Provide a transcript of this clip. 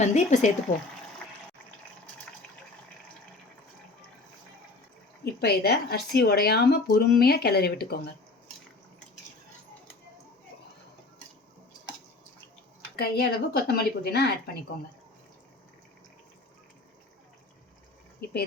வந்து இப்போ சேர்த்துப்போம். இப்போ இதை அரிசி உடையாமல் பொறுமையாக கிளறி விட்டுக்கோங்க. கையளவு கொத்தமல்லி புதினா ஆட் பண்ணிக்கோங்க. இப்போ.